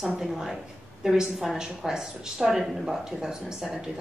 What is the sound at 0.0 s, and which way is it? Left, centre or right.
A woman's voice, centre.